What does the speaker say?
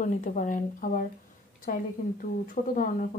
নিতে পারেন, আবার চাইলে কিন্তু ছোট ধরনের।